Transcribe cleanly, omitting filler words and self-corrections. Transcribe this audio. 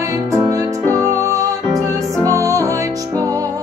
Mit Gottes Wahrheit Spott.